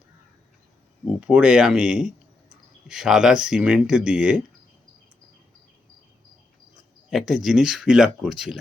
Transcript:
উপরে আমি সাদা সিমেন্ট দিয়ে একটা জিনিস ফিল আপ করছিলাম।